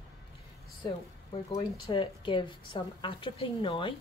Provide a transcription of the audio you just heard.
So we're going to give some atropine now.